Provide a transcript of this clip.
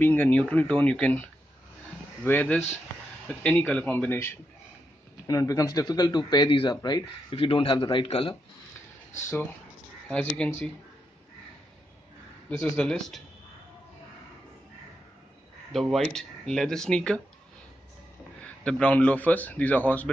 Being a neutral tone, you can wear this with any color combination. You know, it becomes difficult to pair these up, right, if you don't have the right color. So as you can see, this is the list. The white leather sneaker, the brown loafers, these are Horsebit.